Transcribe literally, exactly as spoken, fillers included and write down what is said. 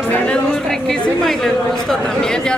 También es muy riquísima y les gusta también. Ya.